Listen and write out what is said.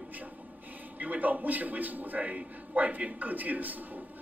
下。因为到目前为止，我在外边各界的时候。